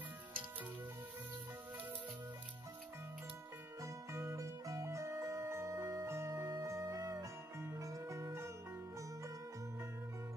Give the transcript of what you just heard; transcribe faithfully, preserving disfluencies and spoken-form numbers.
(no speech)